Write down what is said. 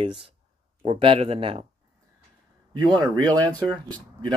Were better than now. You want a real answer? You're